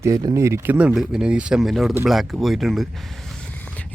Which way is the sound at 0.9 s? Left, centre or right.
Centre.